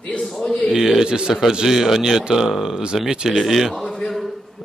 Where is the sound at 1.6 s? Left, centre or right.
Centre.